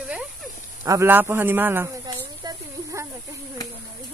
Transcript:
Habla pues, animala. Me caí mi tati mirando que.